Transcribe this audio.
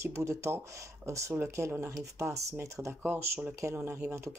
Bout de temps sur lequel on n'arrive pas à se mettre d'accord, sur lequel on arrive en tout cas.